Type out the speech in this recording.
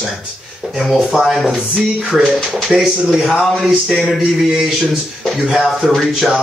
And we'll find the Zcrit, basically how many standard deviations you have to reach out.